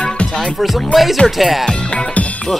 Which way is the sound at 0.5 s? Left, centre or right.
Centre.